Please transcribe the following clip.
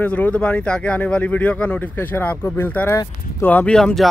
ज़रूर दबानी ताकि आने वाली वीडियो का नोटिफिकेशन आपको मिलता रहे। तो अभी हम जा।